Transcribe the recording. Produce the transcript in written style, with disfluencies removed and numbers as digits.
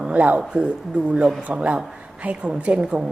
เราคือดูลมของเราให้คงเส้นคง